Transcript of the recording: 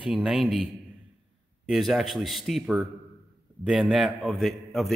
1990 is actually steeper than that of the